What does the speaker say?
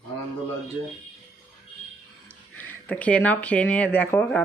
আনন্দ লাগছে। তো খেয়ে নাও, খেয়ে নিয়ে দেখো।